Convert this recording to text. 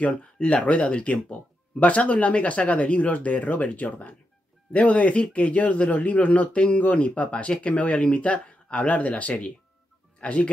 La Rueda del Tiempo, basado en la mega saga de libros de Robert Jordan. Debo de decir que yo de los libros no tengo ni papa, así es que me voy a limitar a hablar de la serie. Así que